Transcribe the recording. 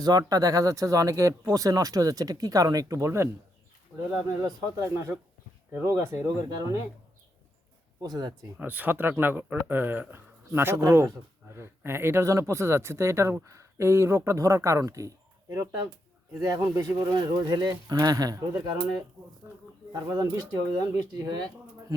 জ্বরটা দেখা যাচ্ছে যে অনেকের পচে নষ্ট হয়ে যাচ্ছে, এটা কি কারণে একটু বলবেন? ওটা হলো আপনার হলো ছত্রাকনাশক রোগ আছে, রোগের কারণে পচে যাচ্ছে। ছত্রাক নাশক রোগ, হ্যাঁ, এটার জন্য পচে যাচ্ছে। তো এটার এই রোগটা ধরার কারণ কি? এই রোগটা এই যে এখন বেশি পরিমাণে রোদ হলে, হ্যাঁ হ্যাঁ, রোদের কারণে, তারপর যখন বৃষ্টি হবে, যখন বৃষ্টি হয়ে।